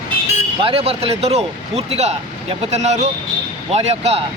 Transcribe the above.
భార్యాభర్తలు ఇద్దరూ పూర్తిగా దెబ్బతిన్నారు. వారి యొక్క